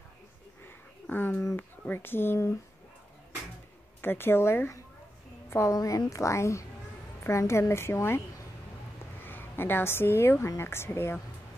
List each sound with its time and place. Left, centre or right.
1.1 s a sound: left
1.6 s speech: left
4.0 s a woman's voice: left